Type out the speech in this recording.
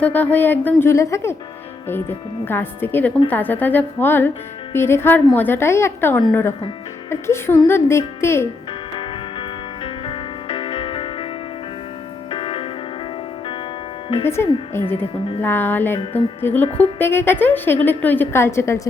থোকা হয়ে একদম ঝুলে থাকে। এই দেখুন, গাছ থেকে এরকম তাজা তাজা ফল পেড়ে খাওয়ার মজাটাই একটা অন্যরকম। আর কি সুন্দর দেখতে। দেখেছেন? এই যে দেখুন, লাল একদম, যেগুলো খুব পেকে গেছে সেগুলো একটু ওই যে কালচে কালচে।